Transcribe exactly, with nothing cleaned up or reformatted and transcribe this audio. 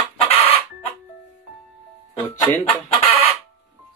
ochenta.